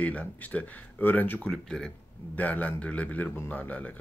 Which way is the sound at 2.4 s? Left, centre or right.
Left.